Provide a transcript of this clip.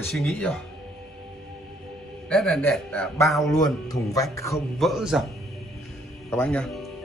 Suy nghĩ rồi. Đét là đẹp là bao luôn, thùng vách không vỡ dập các bác nhá.